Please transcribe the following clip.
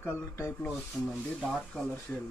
Colour type లో వస్తుందండి, dark colour shade.